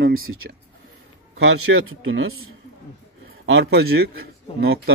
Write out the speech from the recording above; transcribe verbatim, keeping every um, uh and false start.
Ekonomisi için. Karşıya tuttunuz. Arpacık nokta.